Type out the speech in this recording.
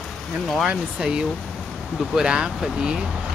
Enorme saiu do buraco ali.